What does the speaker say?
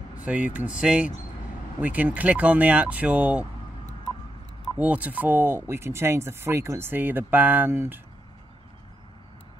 So you can see we can click on the actual waterfall, we can change the frequency, the band.